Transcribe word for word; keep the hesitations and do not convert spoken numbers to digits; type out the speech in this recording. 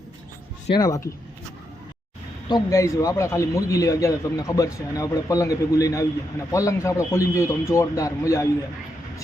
શેના બાકી? તો ગાઈઝ, આપણે ખાલી મુરગી લેવા ગયા હતા, તમને ખબર છે. અને આપણે પલંગે ભેગું લઈને આવી ગયા. અને પલંગ છે આપણે ખોલીને જોયું તો આમ જોરદાર મજા આવી ગઈ.